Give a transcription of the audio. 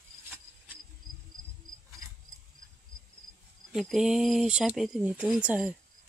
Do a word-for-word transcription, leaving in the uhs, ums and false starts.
Thì bé sai bé thì mình tuân giờ.